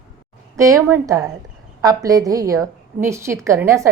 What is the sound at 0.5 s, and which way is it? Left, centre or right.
A woman's voice, centre.